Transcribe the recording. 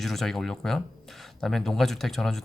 위주로 저희가 올렸고요. 그다음에 농가주택, 전원주택.